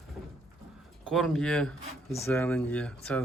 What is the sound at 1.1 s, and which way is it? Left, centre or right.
Speech, centre.